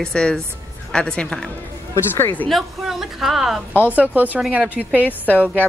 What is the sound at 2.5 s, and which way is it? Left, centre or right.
Speech, centre.